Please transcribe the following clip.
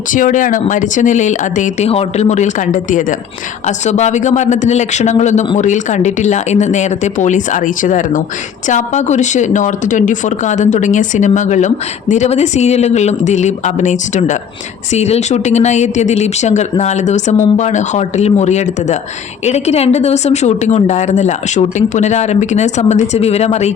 ഉച്ചയോടെയാണ് മരിച്ച നിലയിൽ അദ്ദേഹത്തെ ഹോട്ടൽ മുറിയിൽ കണ്ടെത്തിയത്. അസ്വാഭാവിക മരണത്തിന്റെ ലക്ഷണങ്ങളൊന്നും മുറിയിൽ കണ്ടിട്ടില്ല എന്ന് നേരത്തെ പോലീസ് അറിയിച്ചതായിരുന്നു. ചാപ്പാകുരിശ്, നോർത്ത് 24 കാതം തുടങ്ങിയ സിനിമകളിലും നിരവധി സീരിയലുകളിലും ദിലീപ് അഭിനയിച്ചിട്ടുണ്ട്. സീരിയൽ ഷൂട്ടിങ്ങിനായി എത്തിയ ദിലീപ് ശങ്കർ 4 ദിവസം മുമ്പാണ് ഹോട്ടലിൽ മുറിയെടുത്തത്. ഇടയ്ക്ക് 2 ദിവസം ഷൂട്ടിംഗ് ഉണ്ടായിരുന്നില്ല. ഷൂട്ടിംഗ് പുനരാരംഭിക്കുന്നത് സംബന്ധിച്ച വിവരം.